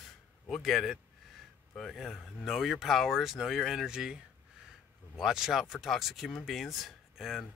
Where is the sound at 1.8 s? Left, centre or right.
Centre.